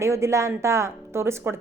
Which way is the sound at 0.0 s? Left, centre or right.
Right.